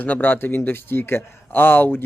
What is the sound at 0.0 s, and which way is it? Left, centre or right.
Speech, left.